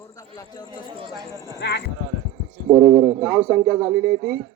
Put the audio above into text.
बरोबर आहे. धाव संख्या झालेली आहे ती.